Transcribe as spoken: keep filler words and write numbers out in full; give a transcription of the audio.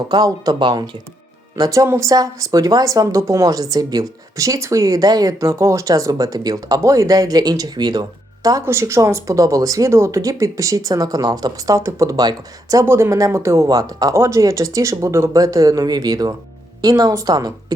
Нокаут та Баунті. На цьому все. Сподіваюсь, вам допоможе цей білд. Пишіть свої ідеї, на кого ще зробити білд, або ідеї для інших відео. Також, якщо вам сподобалось відео, тоді підпишіться на канал та поставте вподобайку. Це буде мене мотивувати, а отже, я частіше буду робити нові відео. І наостанок.